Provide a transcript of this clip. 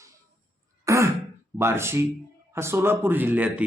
बार्शी हा सोलापूर जिल्ह्यातील.